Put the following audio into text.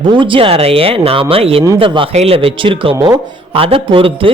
பூஜை அறையை நாம எந்த வகையில் வச்சிருக்கோமோ அதை பொறுத்து.